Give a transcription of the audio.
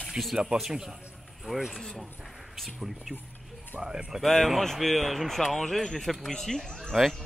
Puis c'est la passion, ça. Ouais, c'est ça. Puis c'est pour les petits. Bah, après, Bah, moi, je me suis arrangé, je l'ai fait pour ici. Ouais.